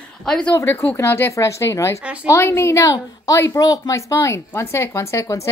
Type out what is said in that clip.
I was over there cooking all day for Ashleen, right? Ashleen, I mean now, I broke my spine. One sec, one sec, one sec.